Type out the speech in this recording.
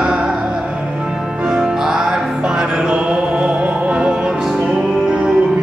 I find it all so.